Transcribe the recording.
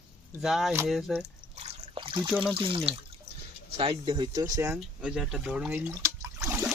যাই হয়েছে দুটো না তিনটে। সাইড দিয়ে হইতো স্যাং, ওই যে একটা দৌড় মিলল।